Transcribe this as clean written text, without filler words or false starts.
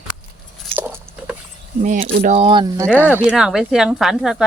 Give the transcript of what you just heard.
แม่อุดรนะ เด้อ จ๊ะ พี่น้องไปเสี่ยงฝันซะก่อน